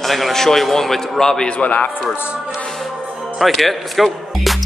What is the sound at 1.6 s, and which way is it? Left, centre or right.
Speech, left.